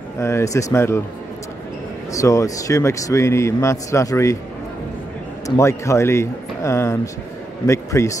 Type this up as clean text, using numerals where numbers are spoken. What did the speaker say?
Is this medal. So it's Hugh McSweeney, Matt Slattery, Mike Kiley and Mick Priest.